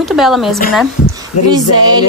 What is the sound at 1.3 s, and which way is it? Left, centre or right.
Speech, left.